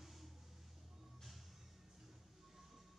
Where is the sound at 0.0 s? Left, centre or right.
Centre.